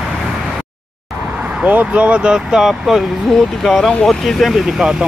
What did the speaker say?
बहुत ज़बरदस्त। आपको ज़ू दिखा रहा हूँ और चीज़ें भी दिखाता हूँ।